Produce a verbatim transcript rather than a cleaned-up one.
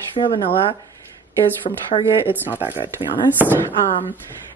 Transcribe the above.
Real Vanilla is from Target. It's not that good, to be honest. Um,